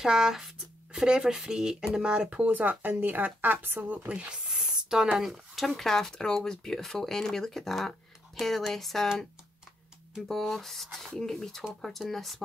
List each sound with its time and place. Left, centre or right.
0.0 s speech: centre
2.4 s speech: right
3.9 s speech: right
4.5 s a sound: centre
5.6 s speech: centre
10.2 s speech: centre